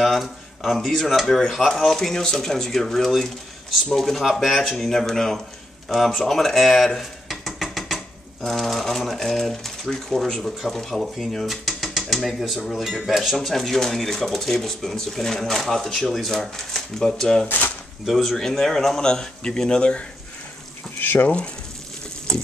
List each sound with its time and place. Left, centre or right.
0.0 s a sound: centre
0.7 s speech: centre
17.5 s speech: left
18.0 s speech: centre
21.0 s speech: left
22.3 s speech: centre